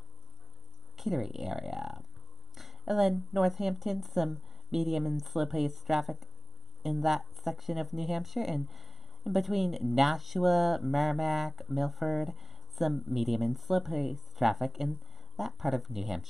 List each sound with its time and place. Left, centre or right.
0.9 s speech: centre